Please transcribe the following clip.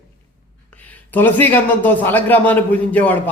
తులసి గంధంతో సాలగ్రామాన్ని పూజించేవాడు.